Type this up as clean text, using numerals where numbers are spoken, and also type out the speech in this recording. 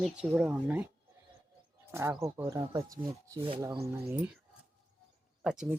మిర్చి కూడా ఉన్నాయి. ఆకుకూర, పచ్చిమిర్చి అలా ఉన్నాయి. పచ్చిమిర్చి.